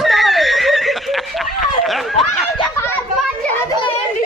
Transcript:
ছেড়ে দিলে।